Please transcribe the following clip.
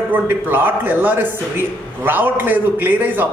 ప్లాట్లు ఎల్ఆర్ఎస్ రావట్లేదు, క్లియరైజ్.